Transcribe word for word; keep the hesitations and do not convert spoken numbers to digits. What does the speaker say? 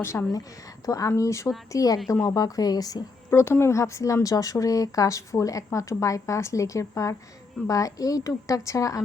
সামনে। তো আমি সত্যি একদম অবাক হয়ে গেছি। প্রথমে ভাবছিলাম যশোরে কাশফুল একমাত্র বাইপাস, লেকের পাড় বা এই টুকটাক ছাড়া।